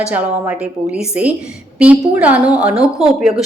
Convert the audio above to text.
જાળવવા માટે પોલીસે પીપુડાનો અનોખો ઉપયોગ.